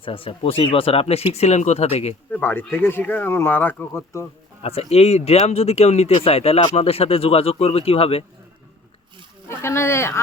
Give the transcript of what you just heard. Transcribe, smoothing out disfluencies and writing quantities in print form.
আচ্ছা, 25 বছর। আপনি শিখছিলেন কোথা থেকে? এই বাড়ির থেকে শেখা, আমার মারা করতো। আচ্ছা, এই ড্রাম যদি কেউ নিতে চায় তাহলে আপনাদের সাথে যোগাযোগ করবে কিভাবে? এখানে।